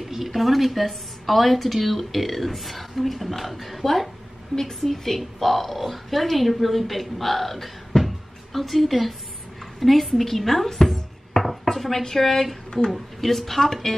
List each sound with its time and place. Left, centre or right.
0.0 s a woman's voice: centre
4.6 s a woman's voice: centre
7.9 s a sound: left
8.5 s a woman's voice: centre